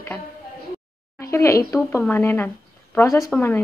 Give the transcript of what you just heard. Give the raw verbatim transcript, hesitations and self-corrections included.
Terakhir yaitu pemanenan. Proses pemanenan.